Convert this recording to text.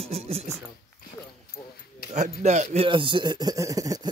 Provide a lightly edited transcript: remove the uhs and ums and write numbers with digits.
And that mi a seh.